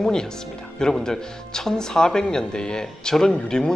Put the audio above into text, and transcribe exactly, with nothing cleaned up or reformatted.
문이었습니다. 여러분들 천사백 년대에 저런 유리문